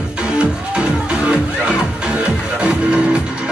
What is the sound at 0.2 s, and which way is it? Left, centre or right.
Music, centre.